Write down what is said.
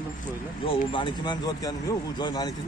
Yo'q, u manikiman deyotganim yo'q, u joy maniki.